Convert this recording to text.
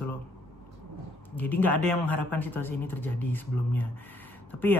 Loh. Jadi nggak ada yang mengharapkan situasi ini terjadi sebelumnya. Tapi ya.